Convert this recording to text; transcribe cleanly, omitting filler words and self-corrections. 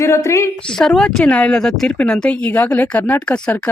03. ಸರ್ವೋಚ್ಚ ನ್ಯಾಯಾಲಯದ ತೀರ್ಪಿನಂತೆ ಈಗಾಗಲೇ ಕರ್ನಾಟಕ ಸರ್ಕಾರ.